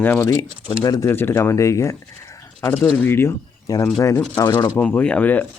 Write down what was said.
മതി. എന്തായാലും തീർച്ചയായിട്ടും കമൻറ്റ് ചെയ്യുക. അടുത്തൊരു വീഡിയോ ഞാൻ എന്തായാലും അവരോടൊപ്പം പോയി അവർ.